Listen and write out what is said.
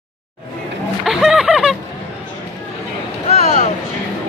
Oh.